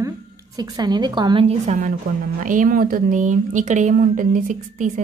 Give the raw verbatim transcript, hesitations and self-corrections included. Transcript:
Six అనేది common చేసామనుకోండి అమ్మా, ఏమవుతుంది? ఇక్కడ ఏముంటుంది? సిక్స్ తీసే.